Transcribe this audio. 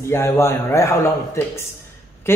DIY, alright? How long it takes.